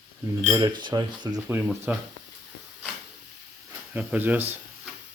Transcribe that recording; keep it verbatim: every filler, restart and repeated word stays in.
Şimdi börek, çay, sucuklu yumurta yapacağız.